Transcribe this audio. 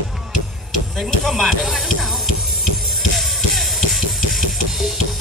ใส่มือเข้ามา ลูกสาว